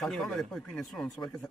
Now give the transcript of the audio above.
Calcolando che poi qui nessuno, non so perché.